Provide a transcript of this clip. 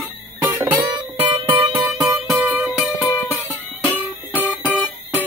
(no speech)